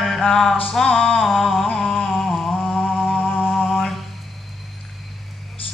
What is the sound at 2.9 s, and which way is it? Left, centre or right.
Music, right.